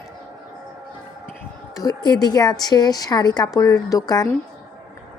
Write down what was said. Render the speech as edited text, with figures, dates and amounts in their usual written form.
তো এদিকে আছে শাড়ি কাপড়ের দোকান।